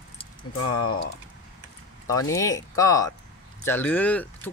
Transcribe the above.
ก็ ตอนนี้ก็ จะรื้อทุก